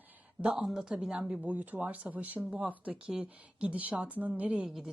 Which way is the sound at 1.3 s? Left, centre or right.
Right.